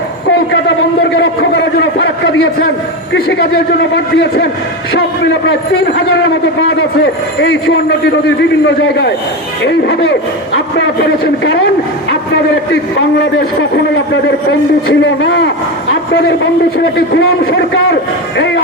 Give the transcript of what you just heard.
কলকাতা বন্দরকে রক্ষা করার জন্য ফারাক্কা দিয়েছেন, কৃষিকাজের জন্য বাঁধ দিয়েছেন। সব মিলে প্রায় 3000-এর মতো বাঁধ আছে এই 54টি নদীর বিভিন্ন জায়গায়। এইভাবে আপনারা করেছেন, কারণ আপনাদের একটি বাংলাদেশ কখনোই আপনাদের বন্ধু ছিল না, আপনাদের বন্ধু ছিল একটি গোলাম সরকার। এই।